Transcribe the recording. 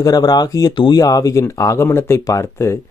தூய ஆவியின் ஆகமனத்தை பார்த்து.